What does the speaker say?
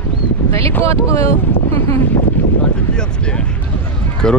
Далеко отплыл. Офигенски.